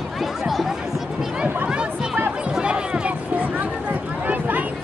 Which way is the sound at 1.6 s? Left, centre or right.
Centre.